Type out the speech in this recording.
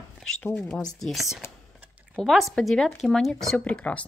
Что у вас здесь? У вас по девятке монет все прекрасно.